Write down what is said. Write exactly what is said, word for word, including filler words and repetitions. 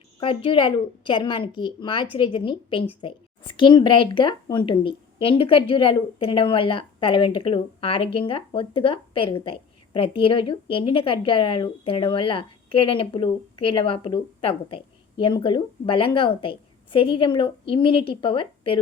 ఖర్జూరాలు చర్మానికి మాయిశ్చరైజర్ని పెంచుతాయి. స్కిన్ బ్రైట్గా ఉంటుంది. ఎండు ఖర్జూరాలు తినడం వల్ల తల వెంట్రుకలు ఆరోగ్యంగా ఒత్తుగా పెరుగుతాయి. ప్రతిరోజు ఎండిన ఖర్జూరాలు తినడం వల్ల కీళ్ళ నొప్పులు, కీళ్ళ వాపులు తగ్గుతాయి. ఎముకలు బలంగా అవుతాయి. శరీరంలో ఇమ్యూనిటీ పవర్ పెరుగుతుంది.